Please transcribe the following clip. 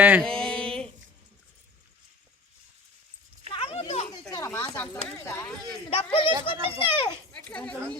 డబ్బులు తీసుకుంటుంది.